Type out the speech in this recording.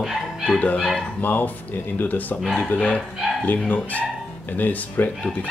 To the mouth, into the submandibular lymph nodes, and then it spread to become.